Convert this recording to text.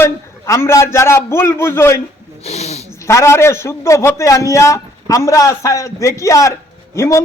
আমরা যারা ভুল বুঝইন তারারে শুদ্ধ পথে আনিয়া আমরা দেখি আর হিমন্ত।